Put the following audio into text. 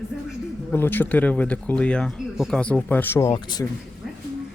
Було 4 види, коли я показував першу акцію.